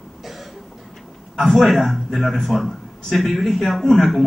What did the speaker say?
Afuera de la reforma. Se privilegia una.